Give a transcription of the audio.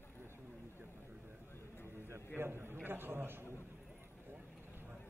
Paire de 80 chevaux.